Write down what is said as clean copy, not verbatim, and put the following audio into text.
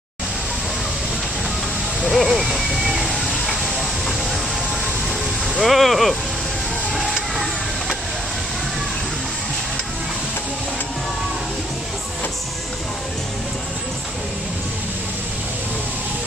Oh.